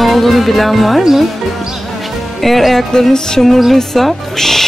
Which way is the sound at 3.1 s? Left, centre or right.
Centre.